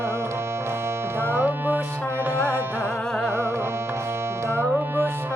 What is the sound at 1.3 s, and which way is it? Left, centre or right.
Music, right.